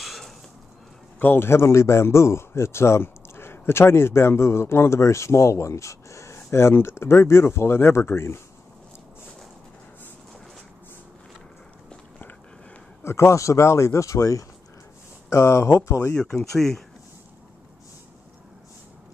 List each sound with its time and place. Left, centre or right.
0.0 s a sound: centre
1.2 s speech: left
13.0 s speech: left
16.2 s speech: centre